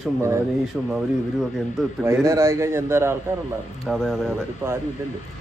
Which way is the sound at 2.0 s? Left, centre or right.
Centre.